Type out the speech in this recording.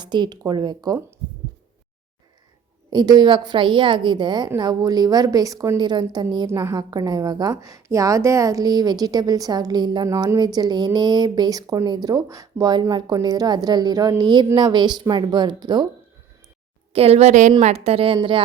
ಇಟ್ಕೊಳ್ಬೇಕು. ಇದು ಇವಾಗ ಫ್ರೈ ಆಗಿದೆ. ನಾವು ಲಿವರ್ ಬೇಯಿಸ್ಕೊಂಡಿರೋಂಥ ನೀರನ್ನ ಹಾಕೋಣ ಇವಾಗ. ಯಾವುದೇ ಆಗಲಿ, ವೆಜಿಟೇಬಲ್ಸ್ ಆಗಲಿ, ಇಲ್ಲ ನಾನ್ ವೆಜ್ಜಲ್ಲಿ ಏನೇ ಬೇಯಿಸ್ಕೊಂಡಿದ್ರು, ಬಾಯ್ಲ್ ಮಾಡ್ಕೊಂಡಿದ್ರು, ಅದರಲ್ಲಿರೋ ನೀರನ್ನ ವೇಸ್ಟ್ ಮಾಡಬಾರ್ದು. ಕೆಲವರು ಏನು ಮಾಡ್ತಾರೆ ಅಂದರೆ.